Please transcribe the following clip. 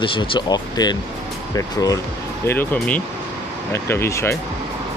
দেশে হচ্ছে octane, petrol, এরকমই একটা বিষয়।